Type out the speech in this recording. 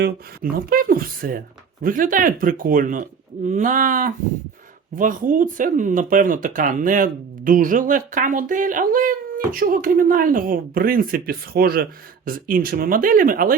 Напевно, все. Виглядають прикольно. На вагу це, напевно, така не дуже легка модель, але нічого кримінального, в принципі, схоже з іншими моделями, але.